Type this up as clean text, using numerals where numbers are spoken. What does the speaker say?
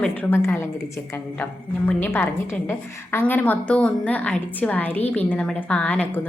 ബെഡ്റൂമൊക്കെ അലങ്കരിച്ചേക്കാം കേട്ടോ, ഞാൻ മുന്നേ പറഞ്ഞിട്ടുണ്ട്. അങ്ങനെ മൊത്തം ഒന്ന് അടിച്ച് വാരി, പിന്നെ നമ്മുടെ ഫാനൊക്കെ ഒന്ന്